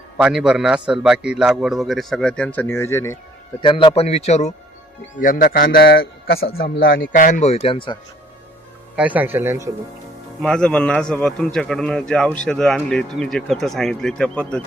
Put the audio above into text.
पाणी भरणं असेल, बाकी लागवड वगैरे सगळं त्यांचं नियोजन आहे. तर त्यांना पण विचारू यंदा कांदा कसा जमला आणि काय अनुभव आहे त्यांचा. काय सांगशाल ज्ञानेश्वर भाऊ? माझं म्हणणं असं बा, तुमच्याकडनं जे औषधं आणले, तुम्ही जे खतं सांगितले त्या पद्धती.